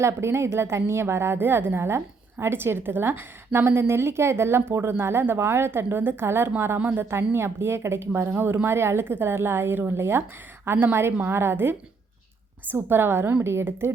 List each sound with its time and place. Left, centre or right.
0.0 s a woman's voice: right